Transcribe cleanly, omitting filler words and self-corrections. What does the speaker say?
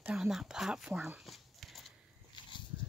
They're on that platform.